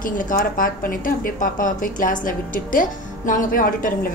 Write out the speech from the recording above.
பார்க்கிங்கில் காரை பார்க் பண்ணிவிட்டு அப்படியே பாப்பாவை போய் கிளாஸில் விட்டுட்டு நாங்கள் போய் ஆடிட்டோரியமில்.